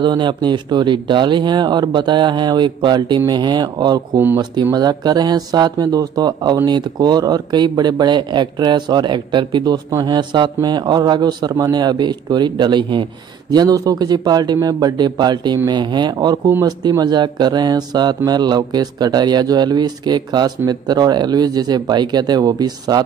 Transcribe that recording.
ने अपनी स्टोरी डाली है और बताया है वो एक पार्टी में है और खूब मस्ती मजाक कर रहे हैं। साथ में दोस्तों अवनीत कौर और कई बड़े बड़े एक्ट्रेस और एक्टर भी दोस्तों हैं साथ में, और राघव शर्मा ने अभी स्टोरी डाली है। जी हाँ दोस्तों, किसी पार्टी में, बर्थडे पार्टी में है और खूब मस्ती मजाक कर रहे हैं। साथ में लोकेश कटारिया जो एल्विश के खास मित्र और एल्विश जिसे भाई कहते हैं वो भी साथ।